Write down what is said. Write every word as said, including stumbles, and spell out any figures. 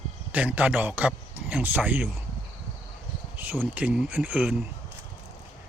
แตงตาดอกครับยังใสอยู่ ส่วนกิ่งอื่นๆ